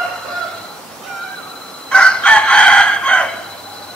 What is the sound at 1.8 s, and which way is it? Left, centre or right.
Crowing, left.